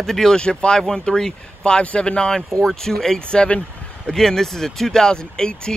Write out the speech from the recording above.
At the dealership, 513-579-4287. Again, this is a 2018